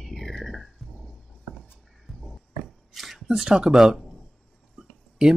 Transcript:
Here. Let's talk about